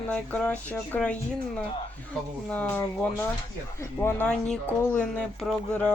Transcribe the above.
Найкраща країна, вона ніколи не програє.